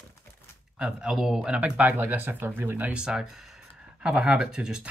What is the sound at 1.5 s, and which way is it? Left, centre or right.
Speech, right.